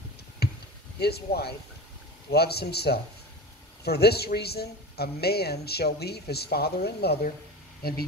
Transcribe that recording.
His wife loves himself. For this reason, a man shall leave his father and mother and be